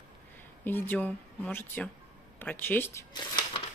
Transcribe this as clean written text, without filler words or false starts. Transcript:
Видео можете прочесть.